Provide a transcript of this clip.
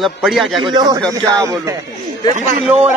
मतलब बढ़िया क्या कोई दिक्कत नहीं, अब क्या बोलूं, बीपी लो।